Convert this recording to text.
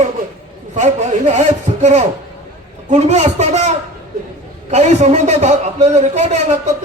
साहेब हे आहेत शंकरराव कुणबी असताना काही संबंधात आपल्याला रेकॉर्ड द्यावे लागतात.